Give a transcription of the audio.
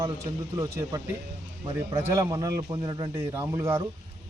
చందుర్తిలో చేపట్టి మరి ప్రజల మన్ననలు పొందినటువంటి రాములు గారు.